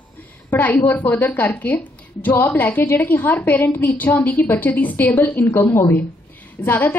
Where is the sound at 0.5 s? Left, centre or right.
Left.